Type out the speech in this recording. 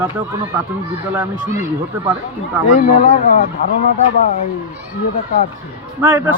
তাতেও কোনো প্রাথমিক বিদ্যালয় আমি শুনিনি, হতে পারে, কিন্তু আমার এই মেলার ধারণাটা বা এই ইয়েটা কার ছিল? না, এটা।